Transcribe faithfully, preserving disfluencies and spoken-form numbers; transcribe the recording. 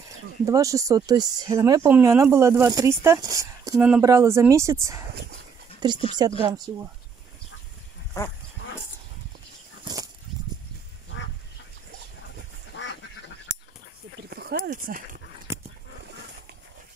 два шестьсот. То есть, я помню, она была два триста. Она набрала за месяц триста пятьдесят грамм всего. Все трепыхаются.